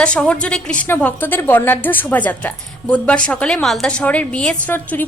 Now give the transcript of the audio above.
শহর জুড়ে কৃষ্ণ ভক্তদের বর্ণাঢ্য শোভাযাত্রা। বুধবার সকালে মালদা শহরের বিএস রোড।